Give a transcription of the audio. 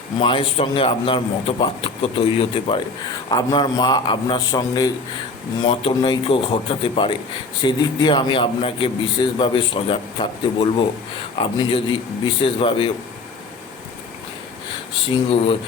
মায়ের সঙ্গে আপনার মত পার্থক্য তৈরি হতে পারে, আপনার মা আপনার সঙ্গে মতনৈক্য ঘটাতে পারে। সেদিক দিয়ে আমি আপনাকে বিশেষভাবে সজাগ থাকতে বলবো। আপনি যদি বিশেষভাবে সিংহ।